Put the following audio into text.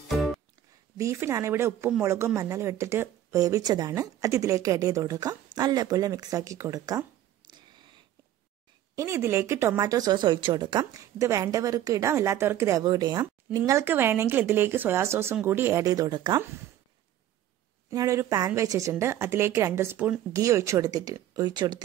Beef ഞാനിവിടെ ഉപ്പും മുളകും മഞ്ഞളും ഇട്ടിട്ട് വേവിച്ചതാണ്. അത് ഇതിലേക്ക് ആഡ് ചെയ്ത് കൊടുക്കാം. നല്ലപോലെ മിക്സാക്കി കൊടുക്കാം. ഇനി ഇതിലേക്ക് ടൊമാറ്റോ സോസ് ഒഴിച്ചു കൊടുക്കാം. ഇത് വേണ്ടവർക്ക് ഇടാം, അല്ലാത്തവർക്ക് ഇത് അവോയ്ഡ് ചെയ്യാം. നിങ്ങൾക്ക് വേണമെങ്കിൽ ഇതിലേക്ക് സോയാ സോസും കൂടി ആഡ് ചെയ്ത് കൊടുക്കാം. ഞാനൊരു പാൻ വെച്ചിട്ടുണ്ട്. അതിലേക്ക് 2 സ്പൂൺ ഗീ ഒഴിച്ചു കൊടുത്തിട്ടുണ്ട്.